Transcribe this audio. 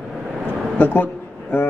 Так от,